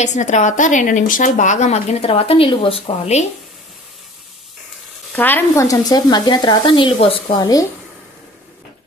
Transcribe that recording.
వేసిన తర్వాత 2 నిమిషాలు బాగా మగ్గిన తర్వాత నీళ్లు పోసుకోవాలి. కారం కొంచెం సేపు మగ్గిన తర్వాత నీళ్లు పోసుకోవాలి.